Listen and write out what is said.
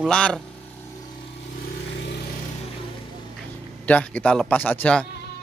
Ular. Udah, kita lepas aja.